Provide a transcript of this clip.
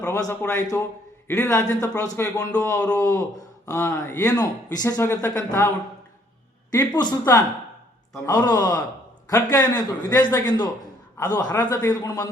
ಪ್ರವಾಸ ಕೂಡ ಆಯಿತು. ಇಡೀ ರಾಜ್ಯಂತ ಪ್ರವಾಸ ಕೈಗೊಂಡು ಅವರು ಏನು ವಿಶೇಷವಾಗಿರ್ತಕ್ಕಂತಹ ಟಿಪ್ಪು ಸುಲ್ತಾನ್ ಅವರು ಖಡ್ಗ ಏನಿದು ವಿದೇಶದಾಗಿಂದು ಅದು ಹರಾಜ ತೆಗೆದುಕೊಂಡು ಬಂದು.